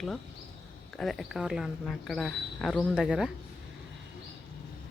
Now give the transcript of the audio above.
అదే కార్లో అంటున్నా, అక్కడ ఆ రూమ్ దగ్గర.